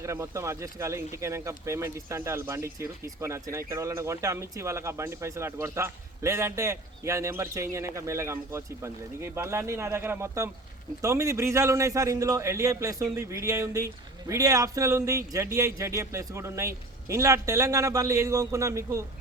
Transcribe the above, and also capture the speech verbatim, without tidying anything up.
దగ్గర మొత్తం అడ్జస్ట్ కాలే. ఇంటికైనాక పేమెంట్ ఇస్తా అంటే వాళ్ళు బండి ఇచ్చారు, తీసుకొని వచ్చిన. ఇక్కడ వాళ్ళని కొంటే అమ్మించి వాళ్ళకి ఆ బండి పైసలు అటు కొడతా, లేదంటే ఇక నెంబర్ చేంజ్ అయినాక మెల్లగా అమ్ముకోవచ్చు, ఇబ్బంది లేదు. ఇక ఈ బండ్లన్నీ నా దగ్గర మొత్తం తొమ్మిది బ్రీజాలు ఉన్నాయి సార్. ఇందులో ఎల్డిఐ ప్లస్ ఉంది, వీడిఐ ఉంది, వీడిఐ ఆప్షనల్ ఉంది, ZDi, ZDi plus కూడా ఉన్నాయి. ఇందులో తెలంగాణ బండ్లు ఏది కొనుక్కున్నా మీకు.